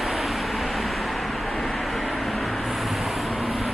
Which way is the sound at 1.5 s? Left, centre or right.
Centre.